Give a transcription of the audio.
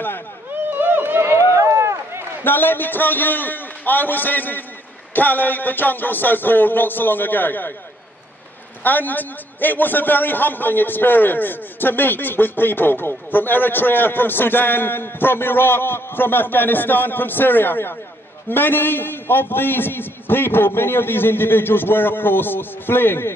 Now let me tell you, I was in Calais, the jungle so-called, not so long ago. And it was a very humbling experience to meet with people from Eritrea, from Sudan, from Iraq, from Afghanistan, from Syria. Many of these people, many of these individuals were, of course, fleeing.